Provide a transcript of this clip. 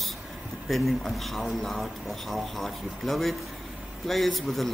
depending on how loud or how hard you blow it. Players with the